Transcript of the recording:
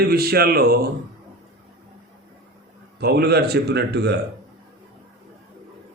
విషయాల్లో పౌలు గారు చెప్పినట్టుగా.